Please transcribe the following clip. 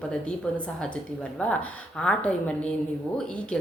ದೀಪನೂ ಸಹ ಹಚ್ಚುತ್ತೀವಲ್ವ, ಆ ಟೈಮಲ್ಲಿ ನೀವು ಈ ಕೆಲಸ.